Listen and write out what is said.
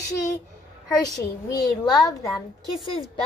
Hershey. We love them. Kisses, Bella.